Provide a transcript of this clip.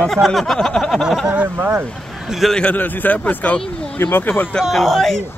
No sabe mal. Dice Alejandra, sí sabe pescado. Ni modo que falta. Que no.